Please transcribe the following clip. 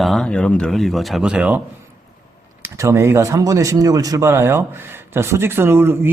여러분들 이거 잘 보세요. 점 A가 3분의 16을 출발하여 자, 수직선